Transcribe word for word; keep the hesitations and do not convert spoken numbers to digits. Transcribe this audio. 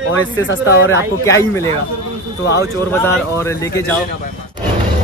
और इससे सस्ता और आपको क्या ही मिलेगा। तो आओ चोर बाज़ार और लेके जाओ।